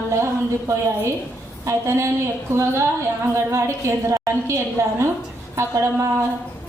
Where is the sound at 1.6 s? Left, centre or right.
Right.